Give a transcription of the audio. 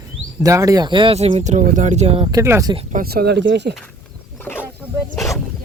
દાળિયા કયા છે મિત્રો? દાળિયા કેટલા છે? 500 દાળિયા છે. ખબર નહીં.